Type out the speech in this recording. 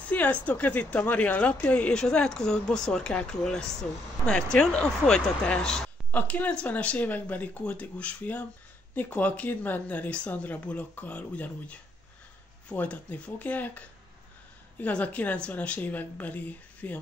Sziasztok, ez itt a Marian lapjai, és az átkozott boszorkákról lesz szó. Mert jön a folytatás. A 90-es évekbeli kultikus film Nicole Kidmannel és Sandra Bullockkal ugyanúgy folytatni fogják. Igaz, a 90-es évekbeli film.